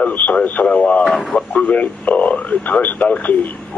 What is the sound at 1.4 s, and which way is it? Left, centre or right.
Speech, left.